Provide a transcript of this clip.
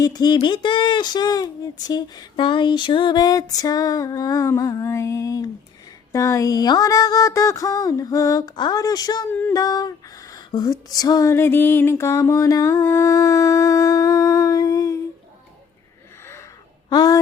পৃথিবীতে এসেছি তাই শুভেচ্ছা আমায়, তাই অনাগত ক্ষণ হোক আরো সুন্দর, উচ্ছল দিন কামনায়।